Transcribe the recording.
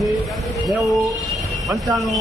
90, 95.